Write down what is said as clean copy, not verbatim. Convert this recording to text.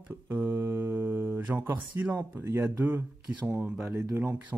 J'ai encore 6 lampes. Il y a deux qui sont, les deux lampes qui sont